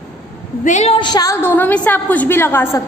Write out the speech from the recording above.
Will और शैल दोनों में से आप कुछ भी लगा सकते।